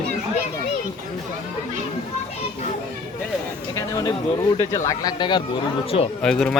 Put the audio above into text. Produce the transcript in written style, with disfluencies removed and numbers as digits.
এখানে অনেক গরু উঠেছে, লাখ লাখ টাকার গরু, বুঝছো? ওই গরু।